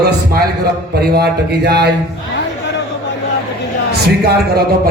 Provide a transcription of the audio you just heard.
Smile કરો, પરિવાર ટકી જાય. સ્વીકાર કરો તો.